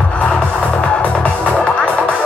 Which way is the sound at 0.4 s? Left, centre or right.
Left.